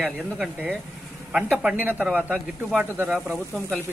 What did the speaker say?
ఎందుకంటే పంట పండిన తర్వాత గిట్టుబాటు ధర ప్రభుత్వం కల్పించ.